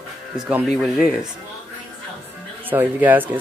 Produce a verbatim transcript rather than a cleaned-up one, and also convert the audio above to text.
It's gonna be what it is. So if you guys can